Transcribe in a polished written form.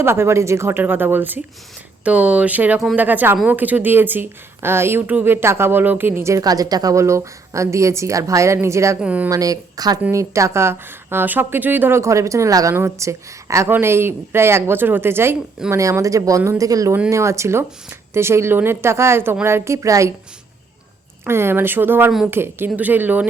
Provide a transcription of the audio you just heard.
বাপের বাড়ির যে ঘরটার কথা বলছি, তো সেরকম দেখা যাচ্ছে আমিও কিছু দিয়েছি, ইউটিউবের টাকা বলো কি নিজের কাজের টাকা বলো দিয়েছি। আর ভাইরা নিজেরা মানে খাটনির টাকা সব কিছুই ধরো ঘরের পেছনে লাগানো হচ্ছে। এখন এই প্রায় এক বছর হতে চাই, মানে আমাদের যে বন্ধন থেকে লোন নেওয়া ছিল, তো সেই লোনের টাকা তোমরা আর কি প্রায় মানে শোধ হওয়ার মুখে, কিন্তু সেই লোন।